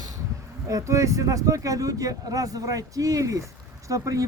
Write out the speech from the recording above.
То есть настолько люди развратились, что.